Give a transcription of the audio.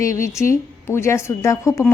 देवीची पूजासुद्धा खूप.